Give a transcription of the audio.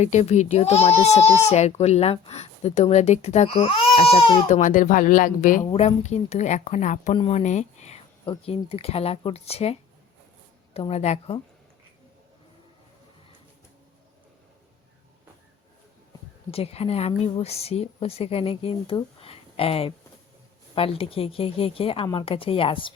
একটা ভিডিও তোমাদের সাথে শেয়ার করলাম, তো তোমরা দেখতে থাকো, আশা করি তোমাদের ভালো লাগবে। বাবুরাম কিন্তু এখন আপন মনে ও কিন্তু খেলা করছে, তোমরা দেখো। যেখানে আমি বসছি ও সেখানে কিন্তু পাল্টে খেয়ে খেয়ে খেয়ে খেয়ে আমার কাছেই আসবে।